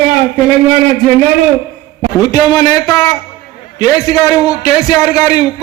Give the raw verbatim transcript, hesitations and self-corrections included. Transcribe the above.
తెలంగాణ జెండాను ఉద్యమ నేత కేసీ గారి కేసీఆర్ గారి.